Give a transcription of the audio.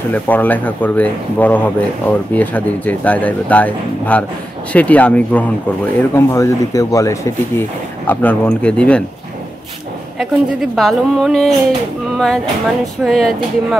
আসলে পড়ালেখা করবে, বড় হবে, ওর বিয়ে শাদীর যে দায় ভার সেটি আমি গ্রহণ করব, এরকমভাবে যদি কেউ বলে সেটি কি আপনার বোনকে দিবেন? এখন যদি ভালো মনে মানুষ হয়ে যদি